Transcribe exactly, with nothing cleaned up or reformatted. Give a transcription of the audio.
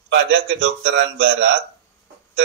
Pada kedokteran barat,